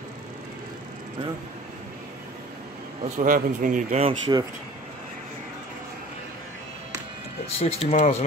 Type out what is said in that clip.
Yeah. That's what happens when you downshift at 60 miles an